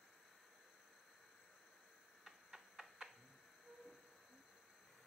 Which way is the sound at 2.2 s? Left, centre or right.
Centre.